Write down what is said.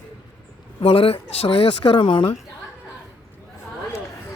വളരെ ശ്രേയസ്കരമാണ്.